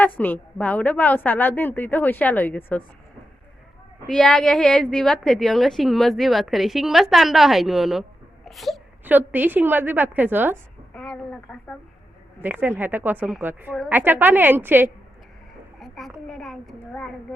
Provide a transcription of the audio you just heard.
নি বাউরে বাউ সালাদিন, তুই তো হুশাল হয়ে গেছস। তুই আগে হেজ দি ভাত খাইতি, অঙ্গ শিং মাছ দিয়ে ভাত খাই। শিং মাছ টান্ডা হয়নি ono। সত্যি শিং মাছ দিয়ে ভাত খাইছস? দেখছেন, হ্যাঁ, কসম কর। আচ্ছা, কনে আনছে?